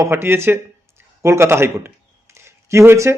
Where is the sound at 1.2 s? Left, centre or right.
Right.